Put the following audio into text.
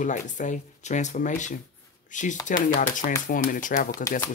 Like to say, transformation. She's telling y'all to transform into travel because that's what